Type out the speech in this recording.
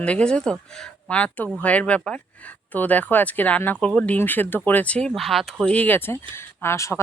দেখেছো তো, মারাত্মক ভয়ের ব্যাপার। তো দেখো আজকে রান্না করব, ডিম সেদ্ধ করেছি, ভাত হয়েই গেছে। আর সকাল।